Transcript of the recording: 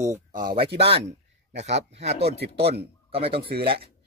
กไว้ที่บ้านนะครับ5ต้น10ต้นก็ไม่ต้องซื้อแล้ว